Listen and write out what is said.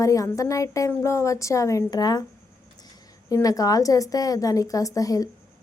మరి అంత నైట్ టైంలో వచ్చావేంట్రా? నిన్న కాల్ చేస్తే దానికి కాస్త.